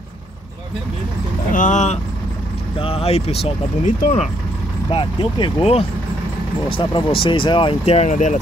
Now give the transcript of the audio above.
Ah, tá aí, pessoal, tá bonitona. Bateu, pegou. Vou mostrar pra vocês aí, ó, a interna dela.